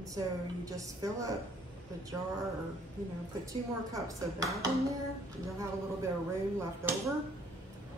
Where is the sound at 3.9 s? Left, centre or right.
Centre.